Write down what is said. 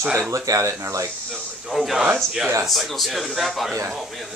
Sure, they look at it and they're like, oh God, what? Yeah. It's like, it'll scare the crap out of them. Oh man.